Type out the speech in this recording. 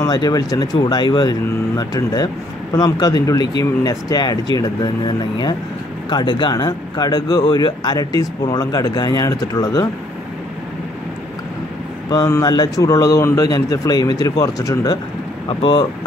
നന്നായിട്ട് വെളിച്ചെണ്ണ ചൂടായി വരുന്നിട്ടുണ്ട്. അപ്പോൾ നമുക്കതിന്റെ ഉള്ളിലേക്ക് നെക്സ്റ്റ് ആഡ് ചെയ്യേണ്ടതെന്നുണ്ടെങ്കിൽ കടുകാണ്. കടുക് ഒരു അര ടീസ്പൂണോളം കടുകാണ് ഞാൻ എടുത്തിട്ടുള്ളത്. അപ്പോൾ നല്ല ചൂടുള്ളത് കൊണ്ട് ഞാനിത് ഫ്ലെയിം ഇത്തിരി കുറച്ചിട്ടുണ്ട്. അപ്പോൾ